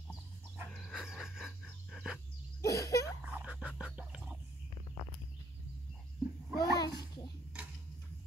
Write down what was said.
Бумажки.